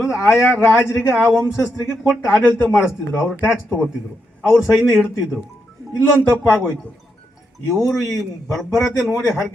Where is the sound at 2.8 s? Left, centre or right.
Centre.